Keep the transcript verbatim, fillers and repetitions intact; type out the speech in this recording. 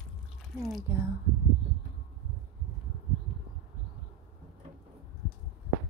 There we go.